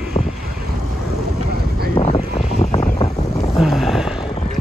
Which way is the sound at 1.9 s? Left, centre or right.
Left.